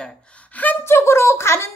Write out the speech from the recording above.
한쪽으로 가는.